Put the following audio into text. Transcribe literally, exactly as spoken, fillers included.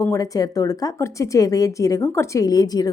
ഉപ്പും കൂടെ ചേർത്ത് കൊടുക്കുക. കുറച്ച് ചെറിയ ജീരകവും കുറച്ച് വലിയ ജീരകവും.